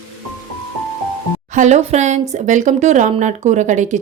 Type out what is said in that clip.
Hello friends, welcome to Ramnad Koorai Kadai.